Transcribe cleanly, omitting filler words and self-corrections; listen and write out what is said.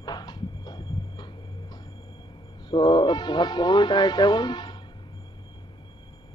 So, what point I told?